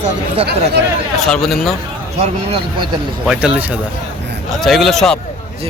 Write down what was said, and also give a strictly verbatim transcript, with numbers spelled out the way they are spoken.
পঁচাত্তর হাজার। সর্বনিম্ন? সর্বনিম্ন আছে পঁয়তাল্লিশ। পঁয়তাল্লিশ হাজার। আচ্ছা, এগুলো সব? জি।